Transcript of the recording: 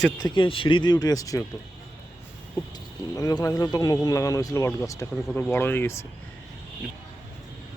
নিচের থেকে সিঁড়ি দিয়ে উঠে এসছে তো খুব। আমি যখন আসলাম তখন নতুন লাগানো হয়েছিল বট গাছটা, এখন কত বড় হয়ে গেছে।